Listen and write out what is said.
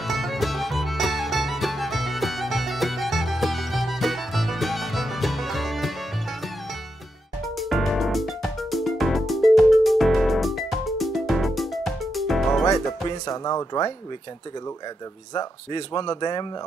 Alright, the prints are now dry. We can take a look at the results. This is one of them.